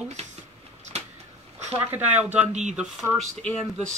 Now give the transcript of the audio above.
Crocodile Dundee, the first and the